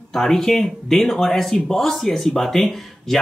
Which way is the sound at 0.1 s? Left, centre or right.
Centre.